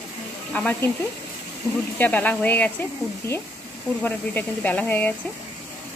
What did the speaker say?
আমার কিন্তু রুটিটা বেলা হয়ে গেছে, পুর দিয়ে পুর ভরা রুটিটা কিন্তু বেলা হয়ে গেছে।